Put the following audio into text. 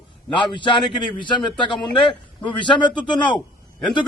నా విషయానికి నీ విషం ఎత్తక ముందే నువ్వు విషం ఎత్తుతున్నావు. ఎందుకు?